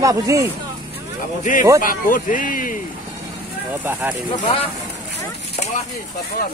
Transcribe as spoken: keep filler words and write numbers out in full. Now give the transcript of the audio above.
Pak Budi. Pak Budi, Pak Budi. Oh, Pak Hari ini. Pak.